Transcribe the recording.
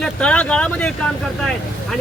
तळागाळामध्ये काम करतायत आणि.